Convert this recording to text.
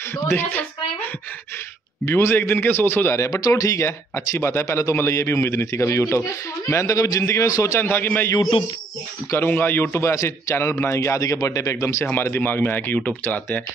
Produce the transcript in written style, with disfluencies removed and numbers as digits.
Views एक दिन के 100-100 जा रहे हैं, पर चलो ठीक है, अच्छी बात है। पहले तो मतलब ये भी उम्मीद नहीं थी कभी यूट्यूब, मैंने तो कभी ज़िंदगी में सोचा नहीं था कि मैं यूट्यूब करूँगा, यूट्यूब ऐसे चैनल बनाएंगे। आदि के बर्थडे पे एकदम से हमारे दिमाग में आया कि यूट्यूब चलाते हैं।